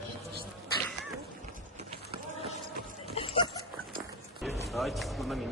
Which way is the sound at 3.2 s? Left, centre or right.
Centre.